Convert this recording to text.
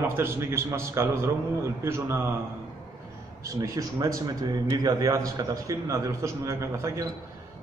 Με αυτές τις νίκες είμαστε σε καλό δρόμο. Ελπίζω να συνεχίσουμε έτσι με την ίδια διάθεση καταρχήν, να διορθώσουμε κάποια λαθάκια.